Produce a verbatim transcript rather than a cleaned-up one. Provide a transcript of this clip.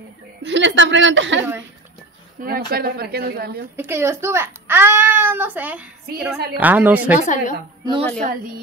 Le está preguntando. No me acuerdo por qué no salió. Es que yo estuve. Ah, no sé. Sí, salió. Ah, no sé. No salió. No, no salió.